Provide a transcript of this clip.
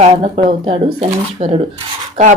కారకుడవుతాడు శనీశ్వరుడు.